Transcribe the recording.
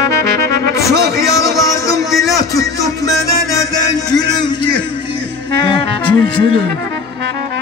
Çox yalvardım, dilə tutdum, mənə nədən gülüb getdi. Gül gülüm.